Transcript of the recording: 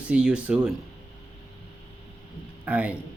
See you soon. I.